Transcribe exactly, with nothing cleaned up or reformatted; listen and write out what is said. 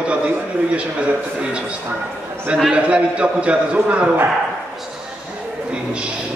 Addig annyira ügyesen vezette, és aztán lendület levitte a kutyát a zónáról, és.